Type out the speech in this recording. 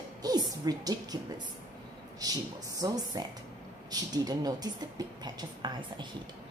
It's ridiculous. She was so sad. She didn't notice the big patch of ice ahead.